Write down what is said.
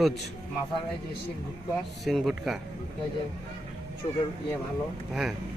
মাথার এই যে শিং ভুটকা, সিং ভুটকা, এই যে চোখের ইয়ে ভালো। হ্যাঁ।